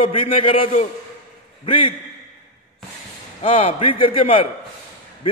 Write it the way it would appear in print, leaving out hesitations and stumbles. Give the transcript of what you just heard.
Breathe नहीं कर रहा तू, ब्रीथ, हाँ ब्रीथ करके मार।